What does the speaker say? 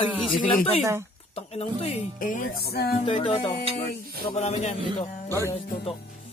Gising lang to eh. Tang inang to eh. Ito. Tropa namin yan. Dito. Ito.